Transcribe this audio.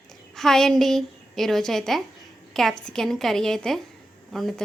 Hi అండి, ఈరోజు అయితే క్యాప్సికన్ కర్రీ అయితే వండుతున్నాను.